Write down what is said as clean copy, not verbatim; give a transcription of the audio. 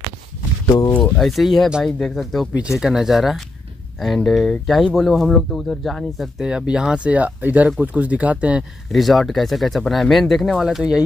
तो ऐसे ही है भाई, देख सकते हो पीछे का नज़ारा। एंड क्या ही बोलो, हम लोग तो उधर जा नहीं सकते। अब यहाँ से इधर कुछ कुछ दिखाते हैं रिजॉर्ट कैसा कैसा बना है। मेन देखने वाला तो यही।